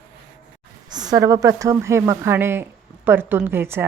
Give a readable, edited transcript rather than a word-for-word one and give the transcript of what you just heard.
सर्वप्रथम हे मखाणे परतून घ्यायचे.